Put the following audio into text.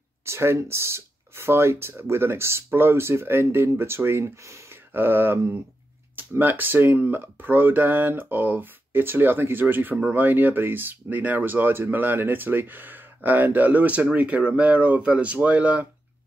Tense fight with an explosive ending between Maxim Prodan of Italy. I think he's originally from Romania, but he now resides in Milan in Italy. And Luis Enrique Romero of Venezuela.